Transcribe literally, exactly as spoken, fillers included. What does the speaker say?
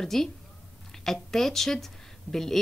دي attached بالايه؟